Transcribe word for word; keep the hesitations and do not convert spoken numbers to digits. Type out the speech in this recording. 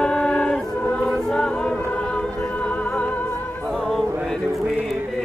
Oh, where do we